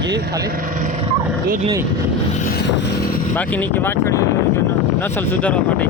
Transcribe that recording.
ઘી ખાલી, દૂધ નહીં. બાકીની કે વાછડી કે નસલ સુધારવા માટે.